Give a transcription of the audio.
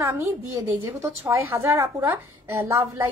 আমি দিয়ে দেই, যেহেতু 6000 আপুরা লাভ লাইক।